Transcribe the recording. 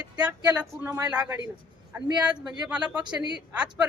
त्याग केला पूर्ण महिला आघाडीनं. आणि मी आज म्हणजे मला पक्षाने आजपर्यंत.